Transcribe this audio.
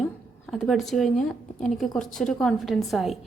അത് പഠിച്ചു കഴിഞ്ഞ് എനിക്ക് കുറച്ചൊരു കോൺഫിഡൻസായി.